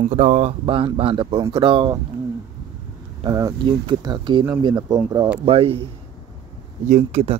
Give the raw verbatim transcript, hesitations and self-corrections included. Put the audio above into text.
ក្តបានបានតែពងក្ត យើងគិតថាគេនឹងមានពងក្តបី យើងគិតថា។